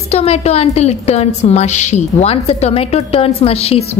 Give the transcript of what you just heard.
Tomato until it turns mushy. Once the tomato turns mushy,